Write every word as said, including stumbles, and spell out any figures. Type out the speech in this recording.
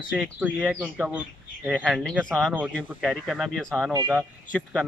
इससे एक तो ये है कि उनका वो हैंडलिंग आसान होगी, उनको कैरी करना भी आसान होगा, शिफ्ट करना।